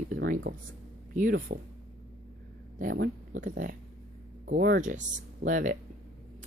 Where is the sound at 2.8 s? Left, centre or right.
Right.